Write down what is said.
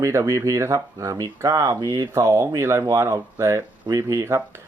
มีแต่ VP นะครับมี 9 มี 2 มีอะไรเมื่อวานออกแต่ VP ครับ